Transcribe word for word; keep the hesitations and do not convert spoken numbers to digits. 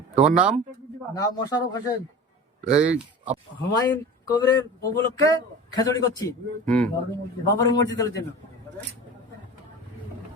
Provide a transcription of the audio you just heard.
তোমার নাম? নাম মোশাররফ হোসেন। এই আপ- হুমায়ুন কবিরের উপলক্ষে খেচুড়ি করছি হুম বাবরি মসজিদের জন্য।